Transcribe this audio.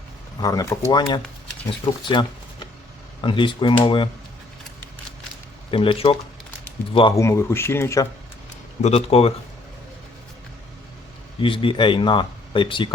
Гарне пакування, інструкція англійською мовою, темлячок, два гумових ущільнювача додаткових, USB-A на Type-C.